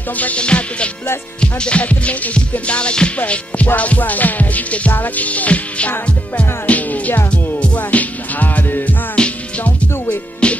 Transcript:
Don't recognize that I'm blessed. Underestimate and you can die like the rest. What? And you can die like the rest. Die like the rest. Yeah, what? The hottest. Don't do it. If